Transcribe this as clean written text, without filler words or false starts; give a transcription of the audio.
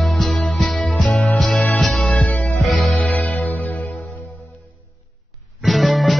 (no speech)